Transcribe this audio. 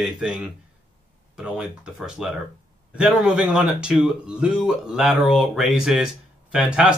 thing, but only the first letter. Then we're moving on to Lou lateral raises. Fantastic.